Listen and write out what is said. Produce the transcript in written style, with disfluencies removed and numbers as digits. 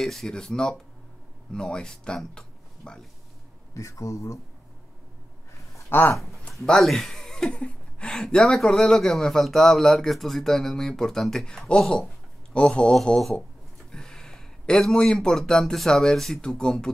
Si eres snob, no es tanto. Vale. Disco duro. Ah, vale. Ya me acordé de lo que me faltaba hablar, que esto sí también es muy importante. Ojo, ojo, ojo, ojo. Es muy importante saber si tu computadora